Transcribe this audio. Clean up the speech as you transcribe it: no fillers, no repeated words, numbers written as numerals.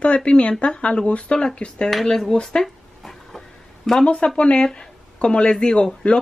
De pimienta al gusto, la que a ustedes les guste. Vamos a poner, como les digo, lo